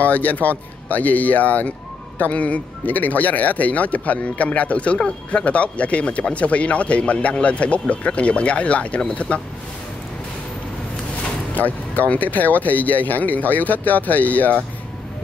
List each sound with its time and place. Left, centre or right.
0.0 s a man's voice: left
11.5 s speech: left